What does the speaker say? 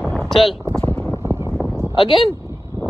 चल अगेन.